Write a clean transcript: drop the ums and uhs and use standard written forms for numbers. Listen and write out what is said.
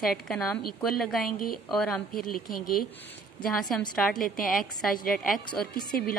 Set का नाम equal लगाएंगे और हम फिर लिखेंगे जहाँ से हम स्टार्ट लेते हैं x such that x और किससे।